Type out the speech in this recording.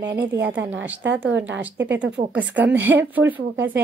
मैंने दिया था नाश्ता, तो नाश्ते पे तो फोकस कम है, फुल फोकस है।